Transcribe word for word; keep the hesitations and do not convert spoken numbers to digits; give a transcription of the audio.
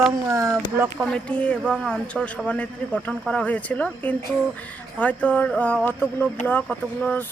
এবং block committee এবং অঞ্চল সভানেত্রী গঠন করা হয়েছিল, কিন্তু হয়তো অতগুলো ব্লক, অতগুলো।